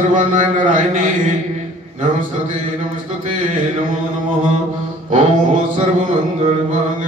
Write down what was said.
सर्वानाय नारायणे नमस्तुते नमस्तुते नमो नमः। ओम सर्वमंगल।